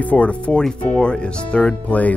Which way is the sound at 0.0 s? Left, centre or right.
Left.